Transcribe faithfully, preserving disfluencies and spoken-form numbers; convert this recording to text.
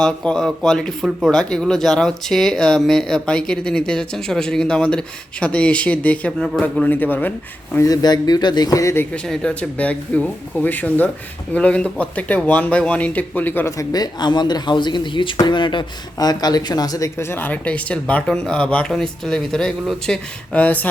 Quality full product. এগুলো যারা হচ্ছে পাইকারিতে নিতে যাচ্ছেন, সরাসরি কিন্তু আমাদের সাথে এসে দেখে আপনার প্রোডাক্টগুলো নিতে পারবেন। আমি যদি ব্যাক ভিউটা দেখিয়ে দিই, দেখতে পাচ্ছেন এটা হচ্ছে ব্যাক ভিউ, খুবই সুন্দর। এগুলো কিন্তু প্রত্যেকটা one by one intact poly করা থাকবে। আমাদের হাউসে কিন্তু হিউজ পরিমাণে একটা কালেকশন আছে, দেখতে পাচ্ছেন। আরেকটা style button button স্টাইলের ভিতরে এগুলো হচ্ছে।